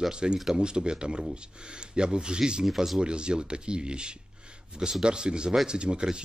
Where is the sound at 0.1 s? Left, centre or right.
Right.